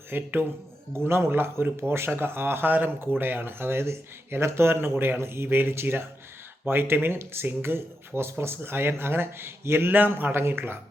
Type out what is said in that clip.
ഏറ്റവും ഗുണമുള്ള ഒരു പോഷക ആഹാരം കൂടെയാണ്, അതായത് ഇലത്തോരന് കൂടെയാണ് ഈ വേലിച്ചീര. Vitamin, zinc, phosphorus, iron അങ്ങനെ എല്ലാം അടങ്ങിയിട്ടുള്ള.